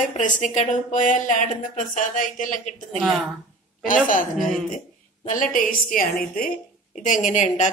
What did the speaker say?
പ്രശ്നിക്കടവ് പോയാൽ ആടുന്ന പ്രസാദമായിട്ടെല്ലാം കിട്ടുന്നില്ല ആ സാധനം. ഇത് നല്ല ടേസ്റ്റിയാണ്. ഇതെങ്ങനെ ഉണ്ടാ?